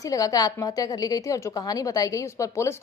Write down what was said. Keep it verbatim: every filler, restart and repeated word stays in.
लगाकर आत्महत्या कर ली गई थी और जो कहानी बताई गई उस पर पुलिस।